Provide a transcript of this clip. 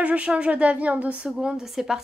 Je change d'avis en 2 secondes, c'est parti.